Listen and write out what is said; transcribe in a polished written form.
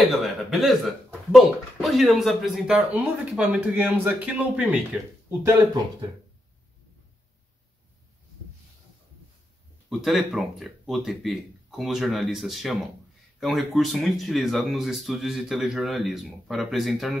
E aí galera, beleza? Bom, hoje iremos apresentar um novo equipamento que ganhamos aqui no OpenMaker, o Teleprompter. O teleprompter, OTP, como os jornalistas chamam, é um recurso muito utilizado nos estúdios de telejornalismo para apresentar